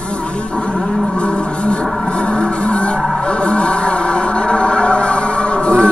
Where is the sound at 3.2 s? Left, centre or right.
Left.